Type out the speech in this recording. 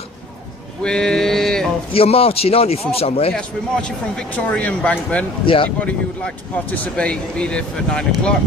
You're marching, aren't you, from somewhere? Yes, we're marching from Victoria Embankment. Yeah. Anybody who would like to participate, be there for 9 o'clock.